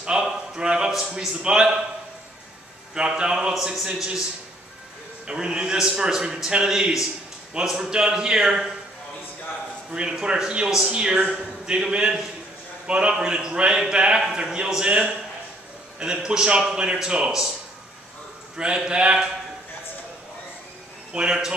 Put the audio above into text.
Up, drive up, squeeze the butt. Drop down about 6 inches. And we're going to do this first. We're going to do 10 of these. Once we're done here, we're going to put our heels here, dig them in, butt up. We're going to drag back with our heels in, and then push up, point our toes. Drag back, point our toes.